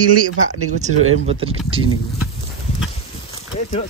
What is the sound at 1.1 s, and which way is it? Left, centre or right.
Speech, centre.